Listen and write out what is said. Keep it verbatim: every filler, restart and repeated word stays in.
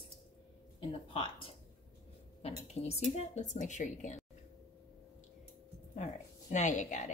In the pot. Let me, can you see that? Let's make sure you can. All right, now you got it.